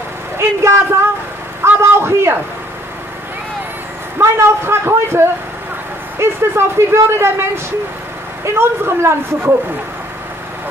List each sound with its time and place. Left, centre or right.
0.4 s speech: right
1.6 s a sound: right
4.2 s speech: right